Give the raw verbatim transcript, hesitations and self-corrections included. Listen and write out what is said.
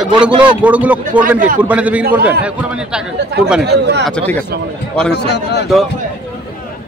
গরুগুলো গরুগুলো করবেন কি কুরবানিতে বিক্রি করবেন? কুরবানির টাকা। কুরবানির। আচ্ছা ঠিক আছে, ওয়ালাইকুম আসসালাম। তো।